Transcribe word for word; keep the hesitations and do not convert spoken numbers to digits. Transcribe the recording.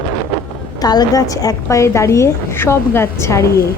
তাল গাছ এক পায়ে দাঁড়িয়ে সব গাছ ছাড়িয়ে।